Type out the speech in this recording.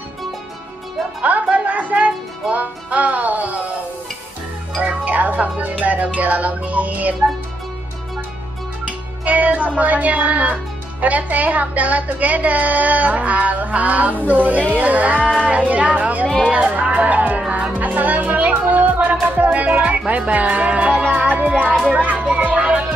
Oh, baru azan. Wow. Oke, alhamdulillah rabbil alamin. Oke, semuanya. Let's say hamdalah together. Alhamdulillah. Assalamualaikum warahmatullahi wabarakatuh. Bye bye.